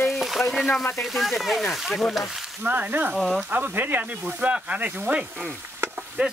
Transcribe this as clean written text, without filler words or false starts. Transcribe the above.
कहिले नमातेको दिन चाहिँ छैन होइन। अब फेरि हामी भुटुवा खाँदैछौँ है।